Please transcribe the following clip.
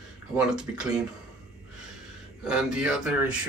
I want it to be clean. And the other issue